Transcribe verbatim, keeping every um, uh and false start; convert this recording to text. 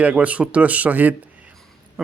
একবার সূত্র সহিত।